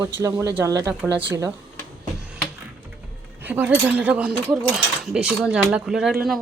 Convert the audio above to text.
করছিলাম বলে জানলাটা খোলা ছিল, এবারে জানলাটা বন্ধ করব। বেশিক্ষণ জানলা খুলে রাখলে না।